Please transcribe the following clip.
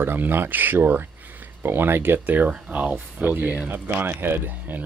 I'm not sure, but when I get there, I'll fill you in. I've gone ahead and